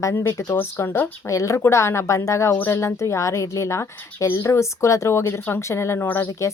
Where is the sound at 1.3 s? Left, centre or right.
Left.